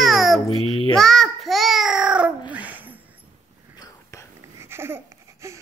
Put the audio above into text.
Here we More poop.